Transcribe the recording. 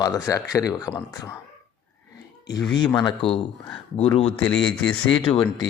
ద్వాదశాక్షరి ఒక మంత్రం. ఇవి మనకు గురువు తెలియజేసేటువంటి.